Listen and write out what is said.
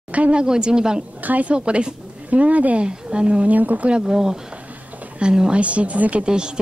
会番号12番、河合倉庫です。今までにゃんこクラブを愛し続けてきて。